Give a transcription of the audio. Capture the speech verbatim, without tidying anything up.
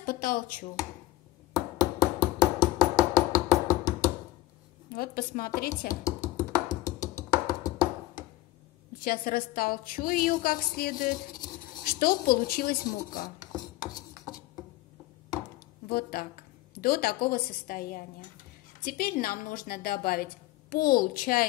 Потолчу. Вот, посмотрите. Сейчас растолчу ее как следует, чтоб получилась мука. Вот так. До такого состояния. Теперь нам нужно добавить пол чайной.